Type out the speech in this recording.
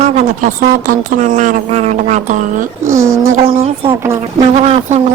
கொஞ்சம் pressure tension எல்லாம் இருக்கும், அதை மட்டும் பார்த்துக்கோங்க. இன்னைக்குள்ள நேரம் சேவ் பண்ணிடுறோம். மகராசி.